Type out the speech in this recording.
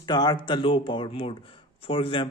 Start the low power mode. For example,